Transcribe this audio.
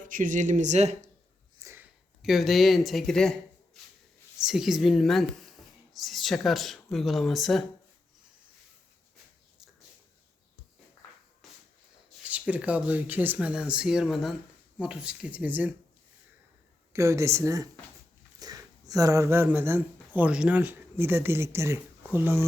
250'mize gövdeye entegre 8000 lümen sis çakar uygulaması. Hiçbir kabloyu kesmeden, sıyırmadan motosikletimizin gövdesine zarar vermeden orijinal vida delikleri kullanılır.